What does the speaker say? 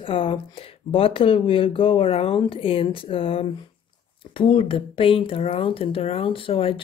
bottle will go around and pull the paint around and around. So I